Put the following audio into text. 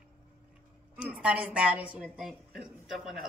It's not as bad as you would think. It's definitely not.